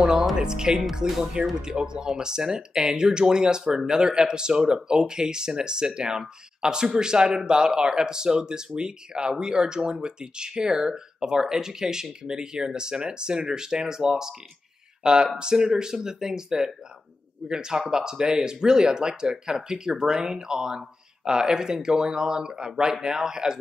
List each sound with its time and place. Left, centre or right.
0.0 s music: centre
0.4 s speech: centre
0.9 s speech: centre
1.3 s speech: right